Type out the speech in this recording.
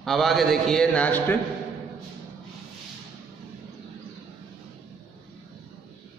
अब आगे देखिए नेक्स्ट।